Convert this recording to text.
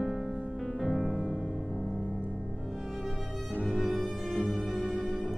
(no speech)